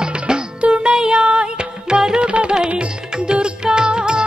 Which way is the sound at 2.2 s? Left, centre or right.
Right.